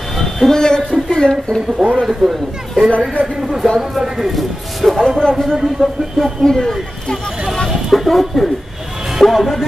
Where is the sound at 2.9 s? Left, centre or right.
Left.